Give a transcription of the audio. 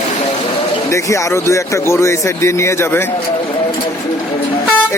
দেখি আরো দুই একটা গরু এই সাইড দিয়ে নিয়ে যাবে।